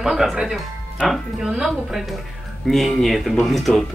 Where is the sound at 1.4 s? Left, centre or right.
Centre.